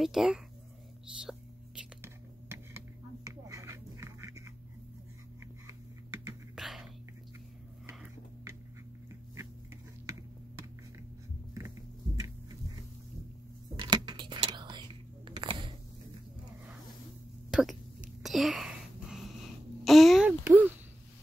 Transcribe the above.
Right there. So you gotta like put it there. And boom.